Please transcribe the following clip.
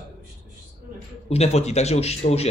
Už skoro nefotí. Už nefotí, takže to už je.